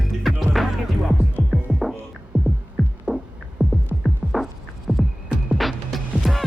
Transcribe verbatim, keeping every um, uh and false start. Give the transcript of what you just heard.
If you don't have Get you up. It's no problem, but.